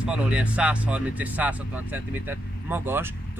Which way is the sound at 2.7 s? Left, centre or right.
Centre.